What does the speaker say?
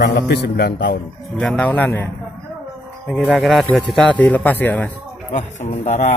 Kurang lebih 9 tahun. 9 tahunan ya. Ini kira-kira 2 juta dilepas ya, Mas? Wah, sementara.